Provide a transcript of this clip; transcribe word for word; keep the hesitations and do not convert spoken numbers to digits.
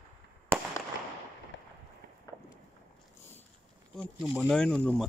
Und Nummer neun und Nummer